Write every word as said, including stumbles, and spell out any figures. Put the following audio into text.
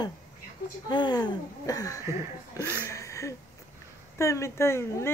食べたいね。